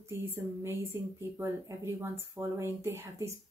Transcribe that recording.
These amazing people, everyone's following. They have these